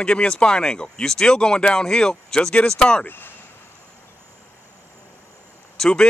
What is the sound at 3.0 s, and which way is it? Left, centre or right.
Speech, left.